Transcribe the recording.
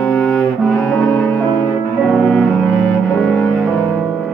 (no speech)